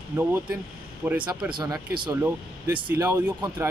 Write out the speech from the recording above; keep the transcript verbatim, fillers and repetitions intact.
No voten por esa persona que solo destila odio contra